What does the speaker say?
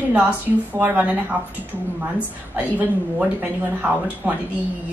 It will last you for 1.5 to 2 months or even more depending on how much quantity you